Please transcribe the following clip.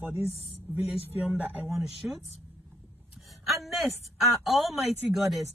For this village film that I want to shoot. And next, our almighty goddess.